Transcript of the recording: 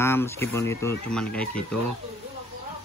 Meskipun itu cuman kayak gitu.